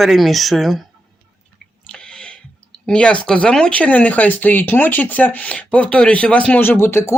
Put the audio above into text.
Перемішую. М'яско замочене, нехай стоїть, мочиться. Повторюсь, у вас може бути